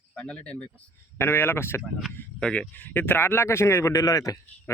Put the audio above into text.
Final rate 80కి వస్తుంది. 80,000కు వస్తుంది. Okay, ఇది థర్డ్ లాక్టేషన్ ఇప్పుడు డెలివరీ అయితే.